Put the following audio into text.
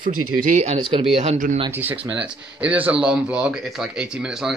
Fruity Tooty, and it's going to be 196 minutes. It is a long vlog. It's like 80 minutes long.